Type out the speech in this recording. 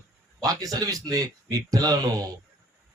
వాక్యం సెలవిస్తుంది, మీ పిల్లలను.